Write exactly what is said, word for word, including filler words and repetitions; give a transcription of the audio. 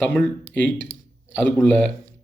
Tamil eight அதுக்குள்ளே.